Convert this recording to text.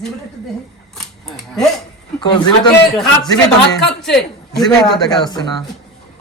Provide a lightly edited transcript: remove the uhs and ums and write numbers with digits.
জীবিত খাচ্ছে, ভাত খাচ্ছে। জীবিত তো দেখা যাচ্ছে না।